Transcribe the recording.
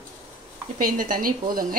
இப்போ இந்த தண்ணி போதுங்க.